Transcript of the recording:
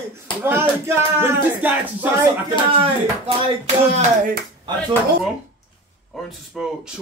My guy! When this guy actually shouts out, I can actually do it. My guy! I told you, bro. Orange to spell.